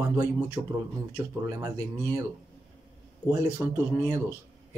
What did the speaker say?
Cuando hay muchos problemas de miedo. ¿Cuáles son tus miedos?